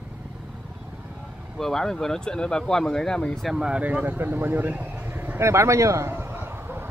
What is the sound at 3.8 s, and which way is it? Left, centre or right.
Speech, right.